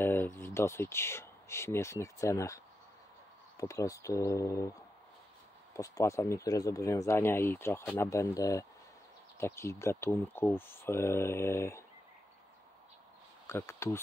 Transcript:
W dosyć śmiesznych cenach. Po prostu pospłacam niektóre zobowiązania i trochę nabędę takich gatunków kaktusów.